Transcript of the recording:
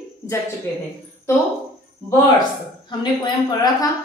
जग चुके थे। तो बर्ड्स, हमने पोएम पढ़ा था।